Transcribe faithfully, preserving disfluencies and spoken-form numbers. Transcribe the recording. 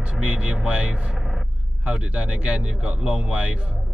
To medium wave, hold it down again, you've got long wave.